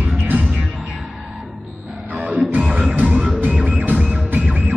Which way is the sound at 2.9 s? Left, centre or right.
Right.